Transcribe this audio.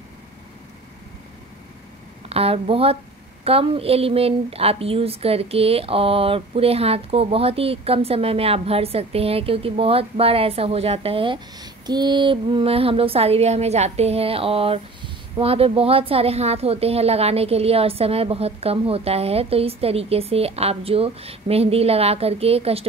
और बहुत कम एलिमेंट आप यूज़ करके और पूरे हाथ को बहुत ही कम समय में आप भर सकते हैं, क्योंकि बहुत बार ऐसा हो जाता है कि हम लोग शादी ब्याह में जाते हैं और वहाँ पे बहुत सारे हाथ होते हैं लगाने के लिए और समय बहुत कम होता है। तो इस तरीके से आप जो मेहंदी लगा करके कस्टमर।